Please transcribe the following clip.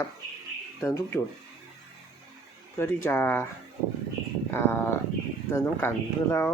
เติมทุกจุด เพื่อที่จะ เติมน้ำกลั่นเพื่อแล้ว